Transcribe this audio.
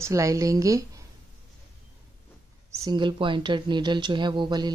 सिलाई लेंगे, single pointed needle जो है वो वाली।